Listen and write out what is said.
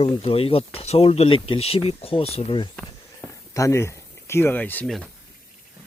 여러분도 이것 서울둘레길 12코스를 다닐 기회가 있으면.